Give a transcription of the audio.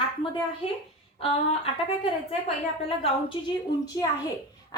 आतमध्ये आहे. आता काय करायचं आहे, पहिले आपल्याला गाऊनची जी उंची आहे.